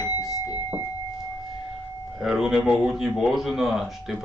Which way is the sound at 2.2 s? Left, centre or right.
Centre.